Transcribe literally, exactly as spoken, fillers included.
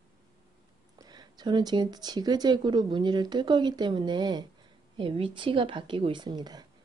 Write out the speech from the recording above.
저는 지금 지그재그로 무늬를 뜰 거기 때문에 위치가 바뀌고 있습니다.